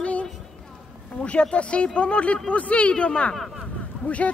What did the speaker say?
Můžete se ji pomodlit později doma. Můžete.